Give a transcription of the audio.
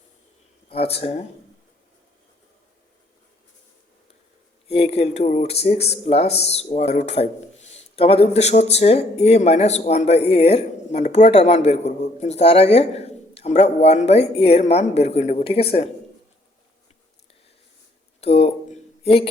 আছে a equal to root 6 plus 1 root 5। তো আমাদের উদ্দেশ্য হচ্ছে a minus 1 by a এর মানে পুরোটার মান বের করব, কিন্তু তার আগে আমরা 1 বাই এ এর মান বের করে নেব, ঠিক আছে? তো এই।